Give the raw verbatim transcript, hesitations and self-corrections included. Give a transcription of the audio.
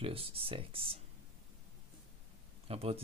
Plus sex. Jag har brutit.